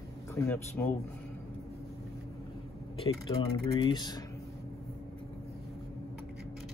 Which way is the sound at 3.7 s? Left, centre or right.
Centre.